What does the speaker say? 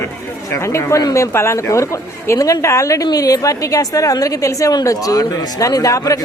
అంటే పోనీ మేము పలానా కోరుకో, ఎందుకంటే ఆల్రెడీ మీరు ఏ పార్టీకి వేస్తారో అందరికీ తెలిసే ఉండొచ్చు. దానికి దాపరికం.